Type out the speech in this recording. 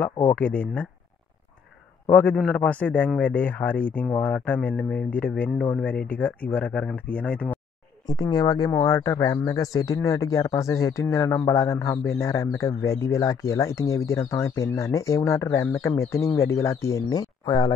ඕකේ දෙන්න. ඕකේ දුන්නාට පස්සේ දැන් වැඩේ හරි. ඉතින් ඔයාලට මෙන්න මේ විදිහට වෙන්න ඕන වැඩේ ටික ඉවර කරගෙන තියෙනවා. ඉතින් ඒ වගේම ඔයාලට RAM එක සෙටින් වලට ගියාට පස්සේ සෙටින් වල නම් බලා ගන්න හම්බෙන්නේ නැහැ RAM එක වැඩි වෙලා කියලා. ඉතින් ඒ විදිහටම තමයි පෙන්වන්නේ. ඒ වුණාට RAM එක මෙතනින් වැඩි වෙලා තියෙන්නේ. ඔයාලා.